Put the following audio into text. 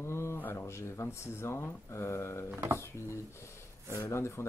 Alors j'ai 26 ans, je suis l'un des fondateurs.